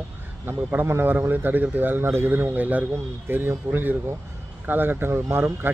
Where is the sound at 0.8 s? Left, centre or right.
Right.